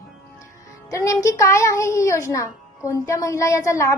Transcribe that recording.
तर नेमकी काय आहे ही योजना, कोणत्या महिला याचा लाभ